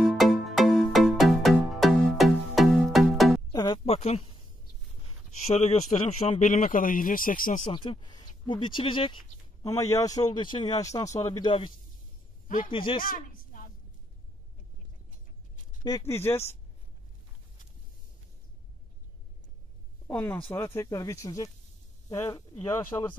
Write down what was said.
Evet bakın. Şöyle göstereyim. Şu an belime kadar geliyor. 80 santim. Bu biçilecek. Ama yağış olduğu için yağıştan sonra bir daha bekleyeceğiz. Bekleyeceğiz. Ondan sonra tekrar biçilecek. Eğer yağış alırsa